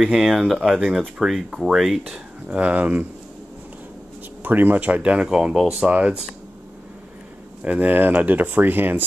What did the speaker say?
Freehand, I think that's pretty great. It's pretty much identical on both sides. And then I did a freehand